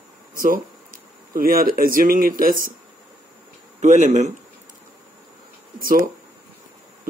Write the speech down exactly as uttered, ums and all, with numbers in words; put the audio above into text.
So we are assuming it as twelve millimeters. So